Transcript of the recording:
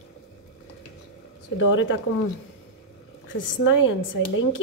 So daar het ek hom gesny in sy lengtjie.